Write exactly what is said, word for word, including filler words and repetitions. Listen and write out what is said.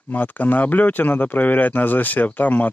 Матка на облете, надо проверять на засев. Там матка.